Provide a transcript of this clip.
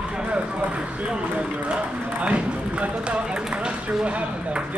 I thought that, I'm not sure what happened. That was.